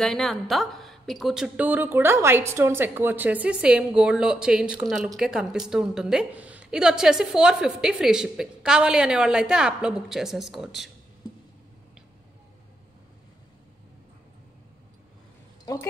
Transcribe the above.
Design అంతా మీకు చుట్టూరు కూడా వైట్ స్టోన్స్ ఎక్కువ వచ్చేసి సేమ్ గోల్డ్లో చేయించుకున్న లుక్కే కనిపిస్తూ ఉంటుంది. ఇది వచ్చేసి 450 ఫ్రీ షిప్పింగ్. కావాలి అనే వాళ్ళు అయితే యాప్లో బుక్ చేసేసుకోవచ్చు. ఓకే.